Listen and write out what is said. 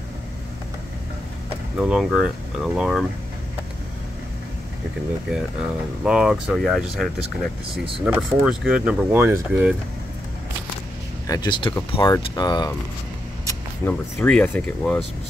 No longer an alarm. You can look at log. So yeah, I just had to disconnect the C. So number 4 is good. Number 1 is good. I just took apart number 3, I think it was.